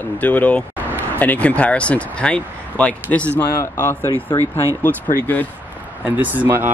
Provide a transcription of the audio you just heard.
And do it all. And in comparison to paint, like this is my R33 paint, looks pretty good. And this is my